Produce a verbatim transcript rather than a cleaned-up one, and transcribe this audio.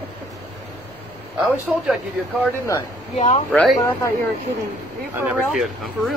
I always told you I'd give you a car, didn't I? Right? Yeah, but I thought you were kidding. Are you for I never real? kid. I'm for real.